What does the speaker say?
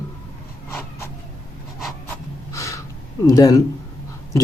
Then.